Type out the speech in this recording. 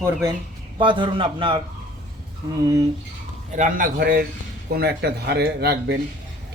করবেন, বা ধরুন আপনার রান্নাঘরের কোনো একটা ধারে রাখবেন।